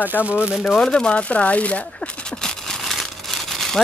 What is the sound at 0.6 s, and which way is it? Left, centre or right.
Speech, centre.